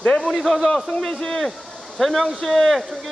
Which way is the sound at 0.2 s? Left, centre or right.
Centre.